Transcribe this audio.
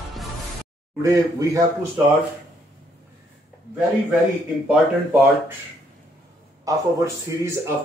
Today we have to start very, very important part of our series of